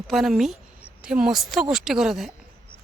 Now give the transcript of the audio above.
पण मी ते मस्त गोष्टी करत आहे.